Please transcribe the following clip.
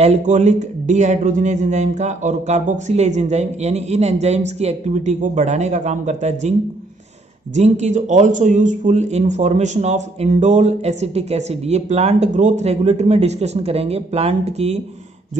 Alcoholic dehydrogenase enzyme का और carboxylase enzyme, यानी इन एंजाइम्स की एक्टिविटी को बढ़ाने का काम करता है zinc. Zinc is also useful in formation of indole acetic acid. ये plant growth regulator में डिस्कशन करेंगे, प्लांट की जो